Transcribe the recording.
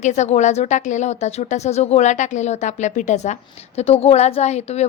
गोळा जो टाकलेला होता, छोटासा जो गोळा टाकलेला होता आपल्या पिठाचा, तर तो गोळा जो आहे तो.